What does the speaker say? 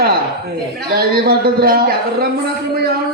అది పడ్డదిరా. ఎవరు రమ్మని అసలు మా?